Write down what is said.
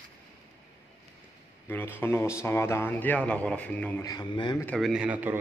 بندخل نبص مع بعض عندي على غرف النوم والحمام. بتقابلني هنا طرق.